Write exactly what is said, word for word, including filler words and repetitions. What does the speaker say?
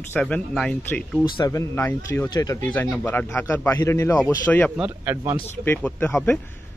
Seven nine three, two seven nine three হচ্ছে এটা design number. আর ঢাকার বাহিরে নিলে অবশ্যই আপনার অ্যাডভান্স পে করতে হবে।